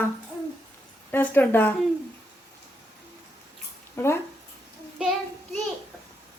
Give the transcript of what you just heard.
Taste ഉണ്ടോ? എടാ.